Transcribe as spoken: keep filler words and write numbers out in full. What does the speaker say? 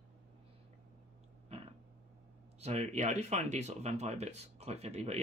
Uh, so yeah, I do find these sort of vampire bits quite fiddly, but